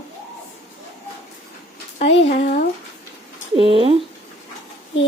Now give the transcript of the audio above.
I have A.